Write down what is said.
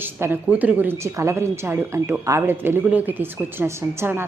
తన కూతురు గురించి కలవరించాడు అంటూ ఆవిడ వెలుగులోకి తీసుకొచ్చిన సంచలన.